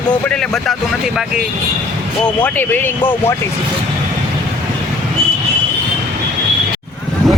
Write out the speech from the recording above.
બહુ પડે એટલે બતાતું નથી, બાકી બહુ મોટી બિલ્ડિંગ, બહુ મોટી છે.